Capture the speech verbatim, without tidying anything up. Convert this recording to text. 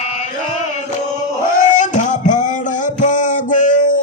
ધાફડ પગો.